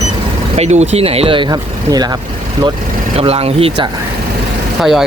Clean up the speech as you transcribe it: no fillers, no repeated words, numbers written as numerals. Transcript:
ไปดูที่ไหนเลยครับ นี่แหละครับรถกำลังที่จะ ทยอย